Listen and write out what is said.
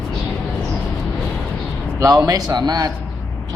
เราไม่สามารถ